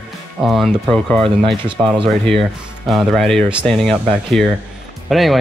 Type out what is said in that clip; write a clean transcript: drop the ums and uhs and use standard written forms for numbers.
On the Procar, the nitrous bottles right here, the radiator is standing up back here. But anyway,